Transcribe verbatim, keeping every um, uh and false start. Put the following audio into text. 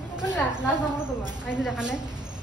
লাজ নকৰো তোমাৰ, আহিছে দেখা নাই।